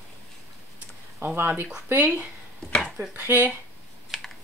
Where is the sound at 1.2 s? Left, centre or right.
Right.